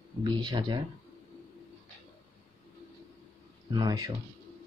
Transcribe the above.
20,900।